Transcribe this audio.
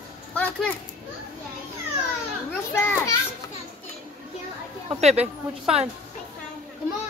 Hold on, come here. Real fast. Oh, baby, what'd you find? Come on.